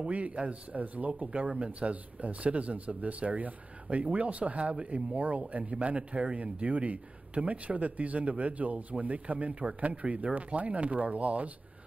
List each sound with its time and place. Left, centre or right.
0.0 s speech: right